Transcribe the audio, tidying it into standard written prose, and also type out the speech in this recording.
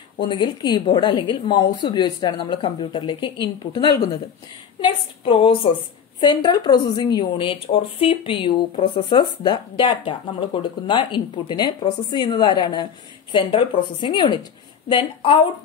ഒന്നുകിൽ കീബോർഡ് അല്ലെങ്കിൽ മൗസ് ഉപയോഗിച്ചിട്ടാണ് നമ്മൾ കമ്പ്യൂട്ടറിലേക്ക് ഇൻപുട്ട് നൽകുന്നത്. Next, process. Central processing unit or CPU processes the data. നമ്മൾ കൊടുക്കുന്ന ഇൻപുട്ടിനെ പ്രോസസ് ചെയ്യുന്നത് ആരാണ്? Central processing unit. Then out.